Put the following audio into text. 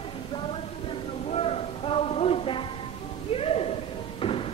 Relative in the world. Oh, who's that? You!